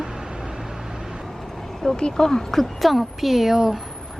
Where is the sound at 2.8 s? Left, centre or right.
Centre.